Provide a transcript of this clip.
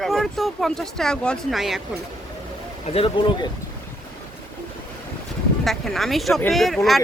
তো 50 টাকা গজ নাই এখন। আচ্ছা, এটা বলো। দেখেন, আমি শপের।